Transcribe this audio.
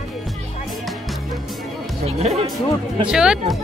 Shoot.